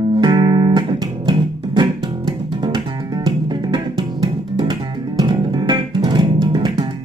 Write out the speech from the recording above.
(no speech)